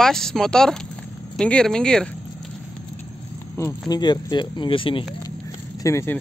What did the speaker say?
Pas motor, minggir, minggir. Minggir, yuk, minggir sini. Sini, sini.